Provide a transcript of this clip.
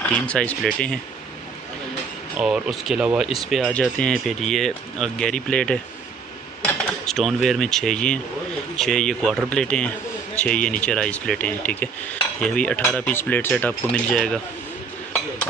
3 size प्लेटें हैं। और उसके अलावा इस पे आ जाते हैं फिर ये गहरी प्लेट है स्टोनवेयर में, 6 ये हैं, 6 ये क्वार्टर प्लेटें हैं, 6 ये नीचे राइस प्लेटें हैं, ठीक है। ये भी 18 piece plate set आपको मिल जाएगा।